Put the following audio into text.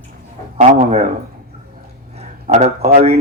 ஆமாங்க. அட பாவி.